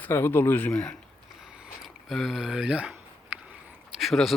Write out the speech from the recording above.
Tarafı dolu üzümün. Böyle. Şurası.